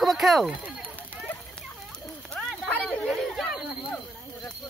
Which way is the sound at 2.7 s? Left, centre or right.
Centre.